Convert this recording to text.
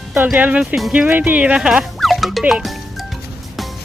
ตอนเรียนเป็นสิ่งที่ไม่ดีนะคะ เด็กๆ